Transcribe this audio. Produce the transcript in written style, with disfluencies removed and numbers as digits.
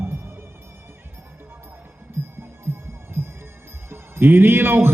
ทีนี้เรา